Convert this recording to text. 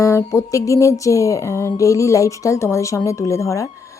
প্রত্যেক দিনের যে ডেইলি লাইফস্টাইল তোমাদের সামনে তুলে ধরার।